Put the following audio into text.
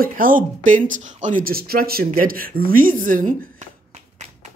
Hell bent on your destruction that reason.